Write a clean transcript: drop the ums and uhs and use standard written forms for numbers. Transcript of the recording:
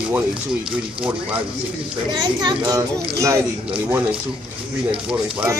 1, 82, 83, 84, 85, 86, 87, 88, 89, 90, 91, 92, 3, 94, 95.